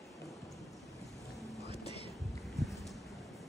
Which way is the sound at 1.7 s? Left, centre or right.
Left.